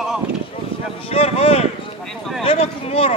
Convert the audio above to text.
Ușor, bă! Bă, cu Moro!